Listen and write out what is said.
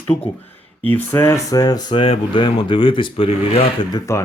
Штуку. І все, все, все будемо дивитись, перевіряти детально.